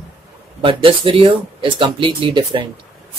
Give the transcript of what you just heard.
But this video is completely different.